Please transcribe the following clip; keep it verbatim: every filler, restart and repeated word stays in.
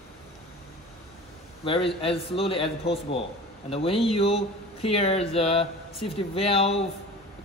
Very as slowly as possible. And when you hear the safety valve.